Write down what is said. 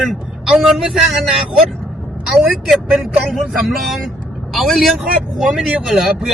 เอาเงินไว้สร้างอนาคต เอาไว้เก็บเป็นกองทุนสำรอง เอาไว้เลี้ยงครอบครัวไม่ดีกว่าเหรอเผื่อ